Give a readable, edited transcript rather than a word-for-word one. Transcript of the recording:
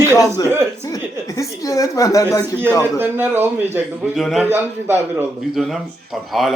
Kaldı? Eski yönetmenlerden Eski kim kaldı? yönetmenler olmayacaktı. Bu yanlış bir tabir oldu. Bir dönem tabii hala.